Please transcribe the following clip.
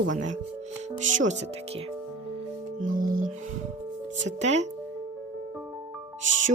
Що це таке? Ну, це те, що